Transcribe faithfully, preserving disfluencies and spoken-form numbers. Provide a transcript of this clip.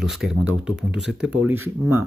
Lo schermo da otto punto sette pollici, ma